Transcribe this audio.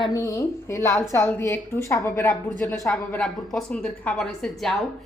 আমি এই লাল চাল দিয়ে একটু শাবাবের আব্বুর জন্য, শাবাবের আব্বুর পছন্দের খাবার হয়েছে জাউ।